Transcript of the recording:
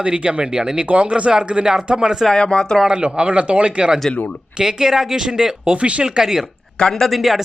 അതിരിക്കാൻ വേണ്ടിയാണ്. ഇനി കോൺഗ്രസ്സുകാർക്ക് ഇതിന്റെ അർത്ഥം മനസ്സിലായാൽ മാത്രമാണല്ലോ അവരുടെ തോളിൽ കയറാൻ ചെല്ലുള്ളൂ. K രാഗേഷിന്റെ official career കണ്ടതിന്റെ.